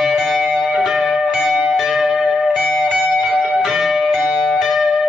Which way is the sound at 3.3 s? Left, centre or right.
Centre.